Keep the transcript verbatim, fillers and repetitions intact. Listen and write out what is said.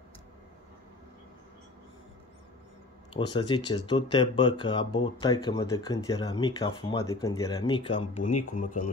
O să ziceți, du-te bă, că a băut taică-mea de când era mic, a fumat de când era mic, am bunicul meu că nu.